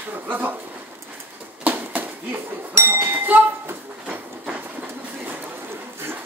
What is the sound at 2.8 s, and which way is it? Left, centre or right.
Speech, right.